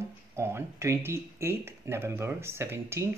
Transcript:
On 28 November 17.